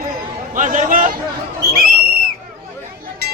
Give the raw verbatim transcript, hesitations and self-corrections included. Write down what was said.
మా జరుగు.